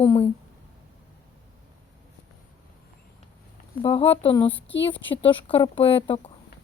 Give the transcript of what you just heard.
Багато носків чи то шкарпеток.